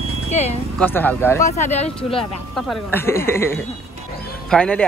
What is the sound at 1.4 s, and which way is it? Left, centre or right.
Speech, left.